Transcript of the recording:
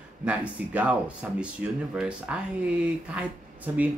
Na isigaw sa Miss Universe ay kahit sabihin